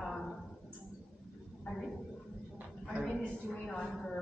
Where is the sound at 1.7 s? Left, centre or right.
Centre.